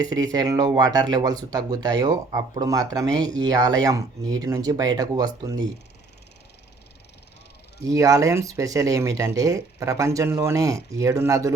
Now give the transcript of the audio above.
శ్రీశైలంలో water levels తగ్గుతాయో అప్పుడు మాత్రమే ఈ ఆలయం నీటి నుంచి బయటకు వస్తుంది. ఈ ఆలయం స్పెషల్ ఏమిటంటే ప్రపంచంలోనే 7 నదులు.